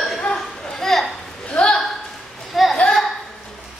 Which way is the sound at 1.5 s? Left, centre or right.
Centre.